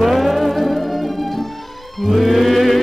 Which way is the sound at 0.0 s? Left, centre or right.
Centre.